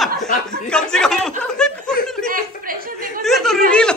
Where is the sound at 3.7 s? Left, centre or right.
Centre.